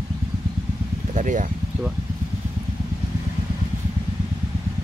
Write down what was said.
Kita tadi ya. Coba.